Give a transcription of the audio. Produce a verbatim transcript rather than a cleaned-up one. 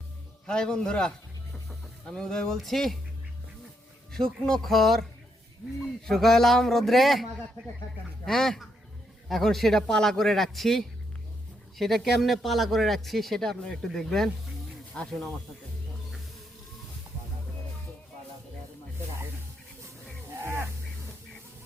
High বন্ধুরা, আমি উদয় বলছি। শুকনো খড় শুকাইলাম রোদ্রে, হ্যাঁ, এখন সেটা পালা করে রাখছি। সেটা কেমনে পালা করে রাখছি সেটা আপনারা একটু দেখবেন, আসুন আমার সাথে।